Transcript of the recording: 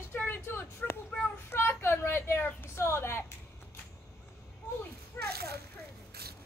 Just turned into a triple barrel shotgun right there if you saw that. Holy crap, that was crazy.